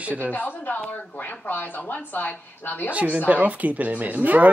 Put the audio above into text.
$50,000 grand prize on one side, and on the other side, She would have been better off keeping him in for her.